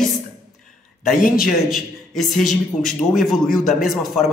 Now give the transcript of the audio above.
Daí em diante, esse regime continuou e evoluiu da mesma forma.